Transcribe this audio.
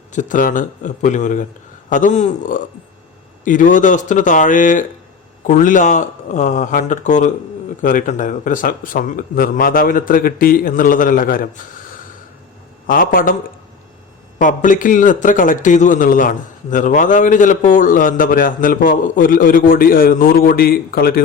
ചിത്രമാണ് പുലിമുരുകൻ. അതും 20 ദിവസത്തിന് താഴെക്കുള്ളിൽ ആ 100 ക്രോർ കയറിയിട്ടുണ്ടായിരുന്നു. പിന്നെ നിർമ്മാതാവിന് എത്ര കിട്ടി എന്നുള്ളതല്ല കാര്യം, ആ പടം പബ്ലിക്കിൽ നിന്ന് എത്ര കളക്ട് ചെയ്തു എന്നുള്ളതാണ്. നിർമ്മാതാവിന് ചിലപ്പോൾ എന്താ പറയുക, ചിലപ്പോൾ 1 കോടി 100 കോടി കളക്ട് ചെയ്തു.